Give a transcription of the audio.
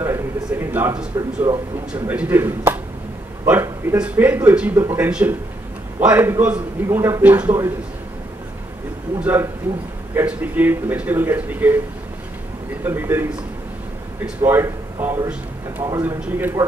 I think it is second largest producer of fruits and vegetables, but it has failed to achieve the potential. Why? Because we don't have cold storages. If food gets decayed, the vegetable gets decayed, intermediaries exploit farmers, and farmers eventually get what?